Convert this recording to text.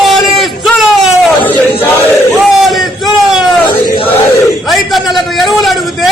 పోలీసులు, పోలీసులు రైతన్నలకు ఎరువులు అడిగితే.